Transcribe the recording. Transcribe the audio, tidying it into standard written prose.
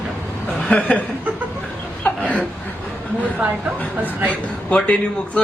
ಮೂರು part, first right. ಕೋಟಿ ನೀವು ಮುಗ್ಸೋ.